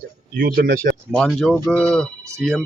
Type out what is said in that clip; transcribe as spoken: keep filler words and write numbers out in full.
یدھ نشہ۔ مانیوگ سی ایم۔